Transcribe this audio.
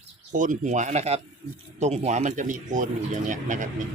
โคนหัวนะครับ ตรงหัวมันจะมีโคนอยู่อย่างเงี้ยนะครับนี่